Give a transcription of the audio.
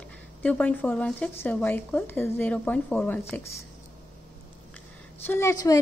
0.416, so y equals 0.416. So let's